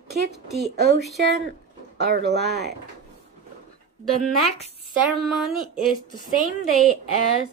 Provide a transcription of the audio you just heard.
Keep the ocean alive. The next ceremony is the same day as